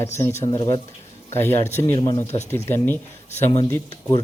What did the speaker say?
अडचणीसंदर्भात काही अडचण निर्माण होत असतील, त्यांनी संबंधित कोर्ट.